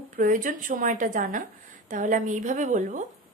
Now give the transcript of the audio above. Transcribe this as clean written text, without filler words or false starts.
প্রয়োজন সময়টা জানা, তাহলে আমি এইভাবে বলবো।